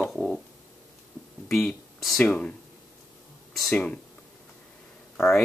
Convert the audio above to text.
Will be soon. Soon. Alright?